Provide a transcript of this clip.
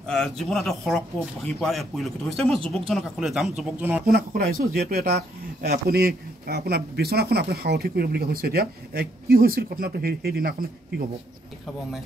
জীৱনত এটা সৰগ ভাঙি পৰা এক পৰিলক্ষিত হৈছে। মই যুৱকজনৰ কাষলৈ যাম, যুৱকজনৰ আপোনাৰ কাষলৈ আহিছোঁ। যিহেতু এটা আপুনি আপোনাৰ বিচনাখন আপুনি সাৰথি কৰিবলগীয়া হৈছে, এতিয়া কি হৈছিল ঘটনাটো সেইদিনাখন কি ক'ব? খাব।